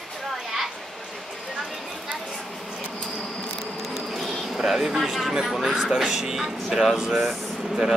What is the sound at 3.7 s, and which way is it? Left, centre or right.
Bee, centre.